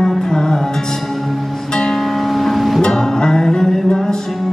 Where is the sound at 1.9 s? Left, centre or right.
Centre.